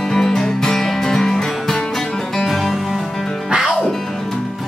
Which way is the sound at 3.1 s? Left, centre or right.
Centre.